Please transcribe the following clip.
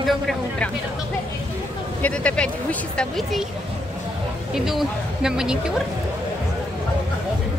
Доброе утро. Я тут опять в гуще событий. Иду на маникюр.